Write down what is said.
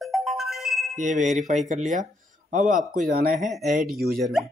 ये वेरीफाई कर लिया। अब आपको जाना है ऐड यूजर में।